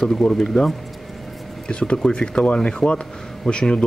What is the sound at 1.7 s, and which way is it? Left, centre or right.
Speech, left.